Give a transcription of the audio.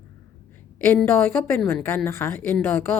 Android ก็เป็นเหมือนกันนะคะ Android ก็